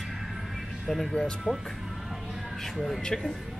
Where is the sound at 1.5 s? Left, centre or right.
Right.